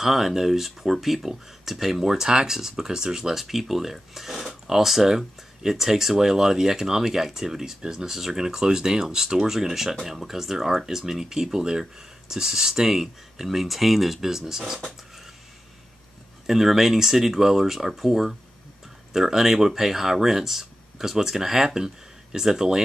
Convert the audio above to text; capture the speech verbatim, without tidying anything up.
Behind those poor people to pay more taxes because there's less people there. Also, it takes away a lot of the economic activities. Businesses are gonna close down. Stores are gonna shut down because there aren't as many people there to sustain and maintain those businesses. And the remaining city dwellers are poor. They're unable to pay high rents because what's gonna happen is that the land